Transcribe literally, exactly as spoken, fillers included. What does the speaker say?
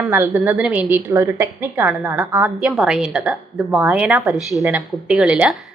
നൽകുന്നതിന് വേണ്ടിയിട്ടുള്ള ഒരു ടെക്നിക്കാണെന്നാണ് ആദ്യം പറയേണ്ടത്. ഇത് വായനാ പരിശീലനം കുട്ടികളിൽ.